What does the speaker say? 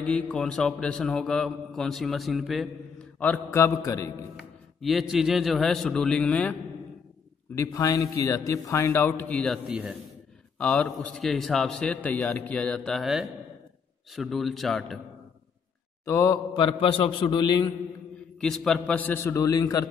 कौन सा ऑपरेशन होगा कौन सी मशीन पे और कब करेगी, ये चीज़ें जो है शेड्यूलिंग में डिफाइन की जाती है, फाइंड आउट की जाती है और उसके हिसाब से तैयार किया जाता है शेड्यूल चार्ट। तो purpose of scheduling, किस पर्पस से शेड्यूलिंग करते।